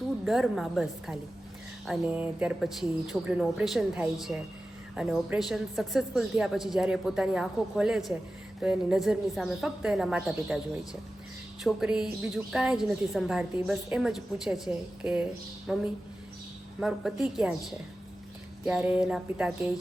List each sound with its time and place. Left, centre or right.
0.3 s a woman's voice: centre
11.6 s a woman's voice: centre